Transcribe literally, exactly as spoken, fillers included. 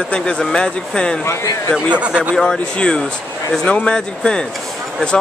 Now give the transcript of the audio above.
Think there's a magic pen that we that we artists use. There's no magic pen. It's